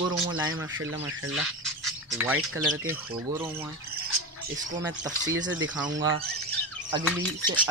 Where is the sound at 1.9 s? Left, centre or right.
Centre.